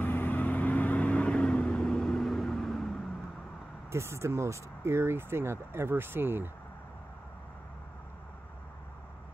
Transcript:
This is the most eerie thing I've ever seen.